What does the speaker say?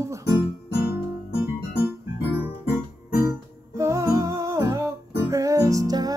Oh, press down.